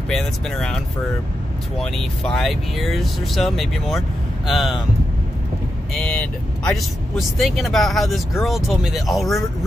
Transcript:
Band that's been around for 25 years or so, maybe more. And I just was thinking about how this girl told me that, oh,